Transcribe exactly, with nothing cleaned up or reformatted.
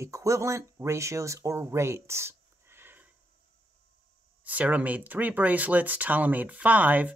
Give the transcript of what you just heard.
Equivalent ratios or rates. Sarah made three bracelets, Tala made five.